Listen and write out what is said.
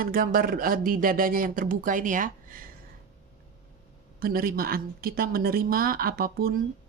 Gambar di dadanya yang terbuka ini ya. Penerimaan, kita menerima apapun.